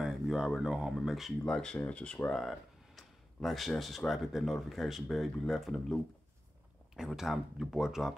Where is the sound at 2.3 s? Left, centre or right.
Centre.